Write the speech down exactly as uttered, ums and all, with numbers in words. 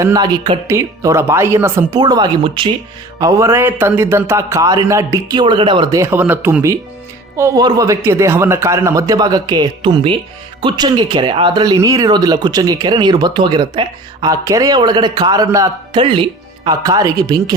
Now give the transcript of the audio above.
ಚೆನ್ನಾಗಿ ಕಟ್ಟಿ, ಅವರ ಬಾಯಿಯನ್ನು ಸಂಪೂರ್ಣವಾಗಿ ಮುಚ್ಚಿ, ಅವರೇ ತಂದಿದ್ದಂಥ ಕಾರಿನ ಡಿಕ್ಕಿ ಒಳಗಡೆ ಅವರ ದೇಹವನ್ನು ತುಂಬಿ, ಓ- ಓರ್ವ ವ್ಯಕ್ತಿಯ ದೇಹವನ್ನು ಕಾರಿನ ಮಧ್ಯಭಾಗಕ್ಕೆ ತುಂಬಿ, ಕುಚ್ಚಂಗಿ ಕೆರೆ, ಅದರಲ್ಲಿ ನೀರಿರೋದಿಲ್ಲ, ಕುಚ್ಚಂಗಿ ಕೆರೆ ನೀರು ಬತ್ತು ಹೋಗಿರುತ್ತೆ. ಆ ಕೆರೆಯ ಒಳಗಡೆ ಕಾರನ್ನು ತಳ್ಳಿ ಆ ಕಾರಿಗೆ ಬೆಂಕಿ.